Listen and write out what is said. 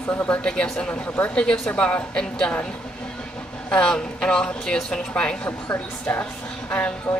For her birthday gifts, and then her birthday gifts are bought and done. And all I have to do is finish buying her party stuff. I'm going